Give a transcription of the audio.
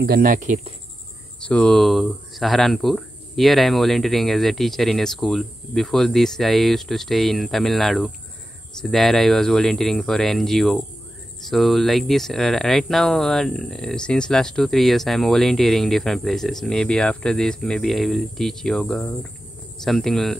Ganna Khet. So Saharanpur. Here I am volunteering as a teacher in a school. Before this I used to stay in Tamil Nadu. So there I was volunteering for NGO. So like this, right now, since last 2-3 years I am volunteering different places. Maybe after this, maybe I will teach yoga or something.